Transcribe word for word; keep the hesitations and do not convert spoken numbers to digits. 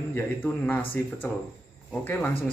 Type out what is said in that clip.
Yaitu nasi pecel. Oke, langsung.